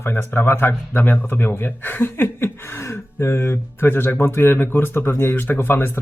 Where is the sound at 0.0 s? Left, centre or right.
Left.